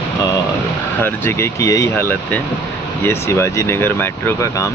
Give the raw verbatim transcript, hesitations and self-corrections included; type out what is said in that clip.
और हर जगह की यही हालत है। ये शिवाजी नगर मेट्रो का काम।